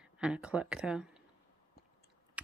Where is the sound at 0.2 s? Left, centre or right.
Centre.